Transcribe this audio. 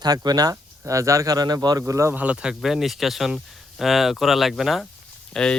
থাকবে না, যার কারণে বরগুলো ভালো থাকবে, নিষ্কাশন করা লাগবে না। এই।